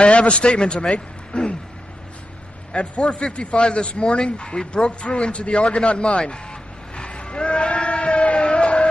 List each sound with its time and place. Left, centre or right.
0.0 s a man's voice: left
2.7 s speech: left
5.9 s vehicle: left
8.3 s a sound: left